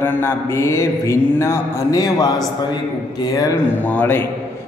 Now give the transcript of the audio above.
બે ભિન્ન અને વાસ્તવિક ઉકેલ મળે.